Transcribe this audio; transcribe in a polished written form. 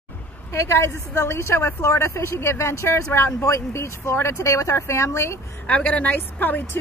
Hey guys, this is Alicia with Florida Fishing Adventures. We're out in Boynton Beach, Florida today with our family. We've got a nice, probably 2